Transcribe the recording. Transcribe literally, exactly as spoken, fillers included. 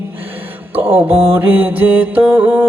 কবরে যেত।